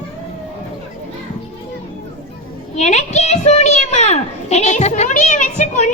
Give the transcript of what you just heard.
எனக்கே சூனியமா? என்னை சூனிய வச்சு கொண்டு.